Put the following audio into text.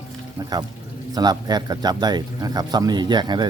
นะครับสำหรับแอดก็จับได้นะครับซ้ำนี้แยกให้ได้